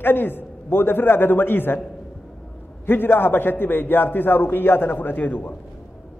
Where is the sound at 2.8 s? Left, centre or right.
Left.